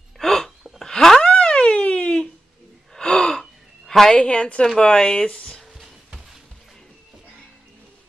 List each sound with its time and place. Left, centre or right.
0.2 s gasp: centre
1.2 s a sound: left
2.9 s gasp: left
3.3 s gasp: centre
4.1 s speech: left